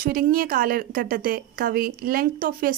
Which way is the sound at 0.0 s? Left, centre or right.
Right.